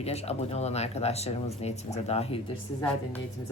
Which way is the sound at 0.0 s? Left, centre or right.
Centre.